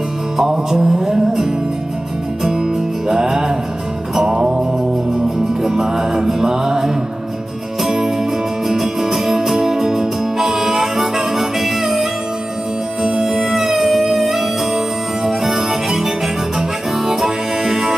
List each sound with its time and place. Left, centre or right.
0.4 s music: centre
4.3 s music: right
5.9 s music: centre